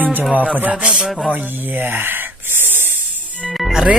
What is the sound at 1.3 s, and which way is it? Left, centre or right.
Speech, right.